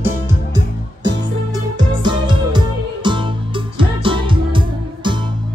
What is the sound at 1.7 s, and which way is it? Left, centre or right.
Music, centre.